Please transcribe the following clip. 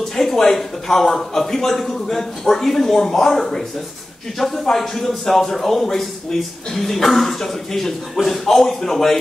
Take away the power of people like the Ku Klux Klan or even more moderate racists to justify to themselves their own racist beliefs using religious justifications, which has always been a way.